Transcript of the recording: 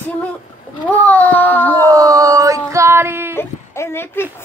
Whoa! Whoa, I got it. A little bit.